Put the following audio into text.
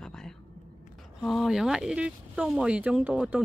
봐요. 영하 1도 뭐 이 정도 또.